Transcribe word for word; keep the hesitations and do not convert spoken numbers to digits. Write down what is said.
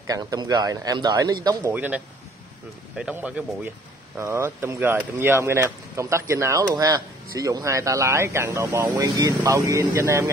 Cần tôm gời nè, em đợi nó đóng bụi nè nè, để đóng ba cái bụi đó, tôm gời tôm nhôm nha anh em, công tắc trên áo luôn ha. Sử dụng hai tay lái, cần đầu bò nguyên zin, bao zin cho anh em.